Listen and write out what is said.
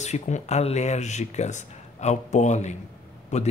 Ficam alérgicas ao pólen.